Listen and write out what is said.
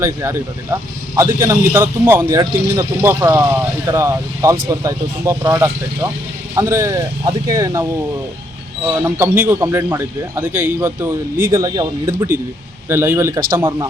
ಯಾರು ಇರೋದಿಲ್ಲ. ಅದಕ್ಕೆ ನಮ್ಗೆ ಈ ಥರ ತುಂಬ ಒಂದು 2 ತಿಂಗಳಿಂದ ತುಂಬ ಈ ಥರ ಕಾಲ್ಸ್ ಬರ್ತಾಯಿತ್ತು, ತುಂಬ ಫ್ರಾಡ್ ಆಗ್ತಾಯಿತ್ತು. ಅಂದರೆ ಅದಕ್ಕೆ ನಾವು ನಮ್ಮ ಕಂಪ್ನಿಗೂ ಕಂಪ್ಲೇಂಟ್ ಮಾಡಿದ್ವಿ. ಅದಕ್ಕೆ ಇವತ್ತು ಲೀಗಲಾಗಿ ಅವ್ರನ್ನ ಹಿಡಿದ್ಬಿಟ್ಟಿದ್ವಿ, ಲೈವಲ್ಲಿ ಕಸ್ಟಮರ್ನ.